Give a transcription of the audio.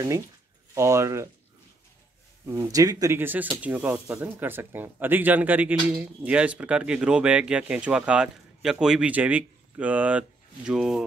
और जैविक तरीके से सब्जियों का उत्पादन कर सकते हैं। अधिक जानकारी के लिए या इस प्रकार के ग्रो बैग या केंचुआ खाद या कोई भी जैविक जो।